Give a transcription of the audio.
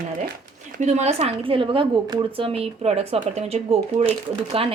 आहे. मी तुम्हाला सांगितलेलं बघा, गोकुळचं मी प्रॉडक्ट्स वापरते, म्हणजे गोकुळ एक दुकान आहे.